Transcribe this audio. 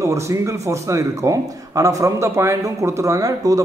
ஒரு single force தான் இருக்கும். ஆனால் ஃப்ரம் the பாயிண்ட்டும் கொடுத்துருவாங்க, டு the.